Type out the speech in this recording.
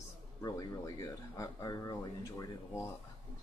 Really, really good. I really enjoyed it a lot.